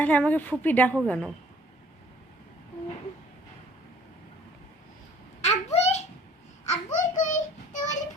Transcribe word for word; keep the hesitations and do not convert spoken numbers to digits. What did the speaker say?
তাহলে আমাকে ফুপি ডাকো কেন? আব্বু আব্বু কই তোমার।